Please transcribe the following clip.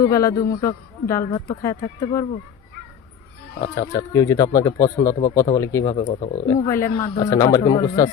দুবেলা দুমুঠো ডাল ভাত তো খায় থাকতে পারবো। আচ্ছা আচ্ছা, কেউ যদি আপনাকে পছন্দ অথবা কথা বলে কিভাবে কথা বলবে? মোবাইলের মাধ্যমে। আচ্ছা, নাম্বার কি মুখস্থ আছে?